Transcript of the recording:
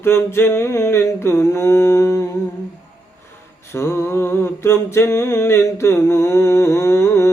చెల్లింతుము, స్తోత్రం చెల్లింతుము.